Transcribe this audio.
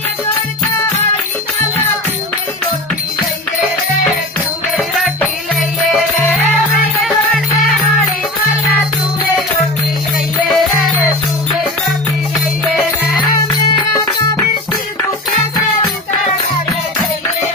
जोड़ के हाली चाले, तू मेरी रोटी लाइए रे, तू मेरी रोटी लाइए रे। मैं जोड़ के हाली चाले, तू मेरी रोटी लाइए रे, तू मेरी रोटी लाइए रे। मेरा तो फिर सिर दुखे से, तू।